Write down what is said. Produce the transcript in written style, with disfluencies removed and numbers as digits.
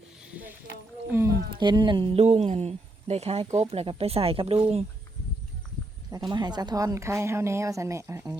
เห็นนั่นลุงนั่นได้ขายกบแล้วก็ไปใส่กับลุง แล้วก็มาให้สะท้อนขายให้เฮาแหน่ว่าซั่นแม่โอ